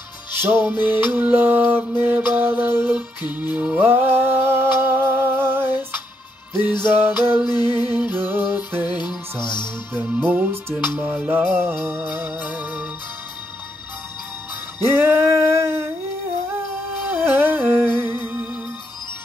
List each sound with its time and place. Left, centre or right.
0.3 s music: right
6.5 s music: left
6.8 s music: right
7.4 s music: left
8.3 s music: right
8.8 s music: left
9.9 s music: centre
15.0 s humming: right
17.1 s music: right